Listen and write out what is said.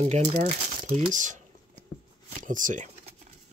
Gengar, please. Let's see.